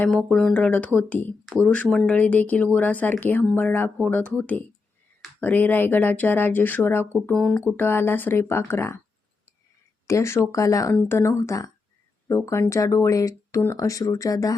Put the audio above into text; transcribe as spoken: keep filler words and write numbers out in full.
मोकळून रडत होती. पुरुष मंडळीदेखील गुरासारखे हंबरडा फोडत होते. अरे रायगडाच्या राजेश्वरा, कुठून कुठं आलास रे पाखरा? त्या शोकाला अंत नव्हता. लोकांच्या डोळ्यातून अश्रूंच्या धारा.